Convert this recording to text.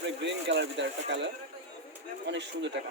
Green colour ভিতরে একটা colour, অনেক সুন্দর টাকা।